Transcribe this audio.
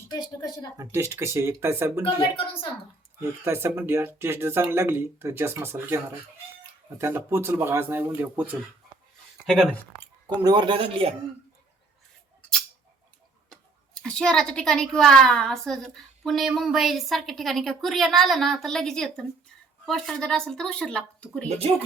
Taste कशी लागते? आणि टेस्ट कशी आहे? एक तास बनली. कमेंट करून सांगा. एक तास बनली, टेस्ट जर चांगली लागली तर जास्त मसाला घेणार आहे. मग त्यांना पोचल बघा, आज नाही उद्या पोचल, हे का नाही? कोंबडी वरडायला लागली या. शहराच्या ठिकाणी किंवा असं पुणे मुंबई सारख्या ठिकाणी किंवा कुरिअर आलं ना तर लगेच येतं. पोस्टर जर असेल तर उशीर लागतो कुरिअर. जेव.